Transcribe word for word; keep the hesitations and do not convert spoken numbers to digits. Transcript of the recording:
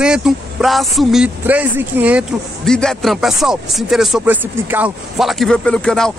Para assumir três mil e quinhentos de Detran. Pessoal, se interessou por esse tipo de carro, fala que veio pelo canal.